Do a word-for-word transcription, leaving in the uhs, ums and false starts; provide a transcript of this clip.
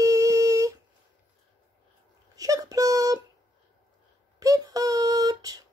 Sugar Plum. Peanut.